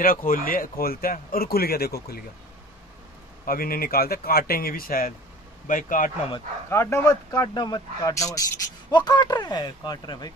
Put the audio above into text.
मेरा खोल लिया, खोलते हैं और खुल गया, देखो खुल गया। अब इन्हें निकालते, काटेंगे भी शायद। भाई काटना मत, काटना मत, काटना मत, काटना मत। वो काट रहा है, काट रहा है भाई।